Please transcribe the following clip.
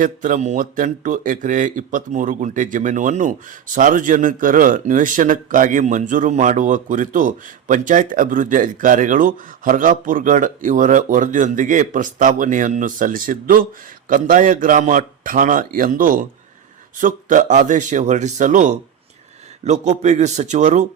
ಕ್ಷೇತ್ರ 38 ಎಕರೆ 23 ಗುಂಟೆ ಜಮೀನನ್ನು ಸಾರ್ವಜನಿಕರ ನಿವೇಶನಕ್ಕಾಗಿ ಮಂಜೂರು ಮಾಡುವ ಕುರಿತು ಪಂಚಾಯತ್ ಅಭಿವೃದ್ಧಿ ಅಧಿಕಾರಿಗಳು ಹರ್ಗಾಪುರ್ಗಢ ಇವರ ವರದಿಯೊಂದಿಗೆ ಪ್ರಸ್ತಾವನೆಯನ್ನು ಸಲ್ಲಿಸಿದ್ದು, ಕಂದಾಯ ಗ್ರಾಮ ಠಾಣಾ ಎಂದು ಸೂಕ್ತ ಆದೇಶ ಹೊರಡಿಸಲು ಲೋಕೋಪಯೋಗಿ ಸಚಿವರು.